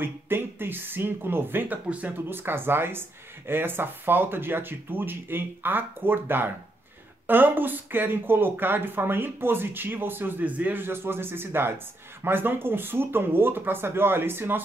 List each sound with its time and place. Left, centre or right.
0.0 s speech: right